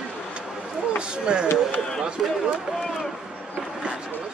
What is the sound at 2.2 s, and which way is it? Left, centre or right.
Speech, centre.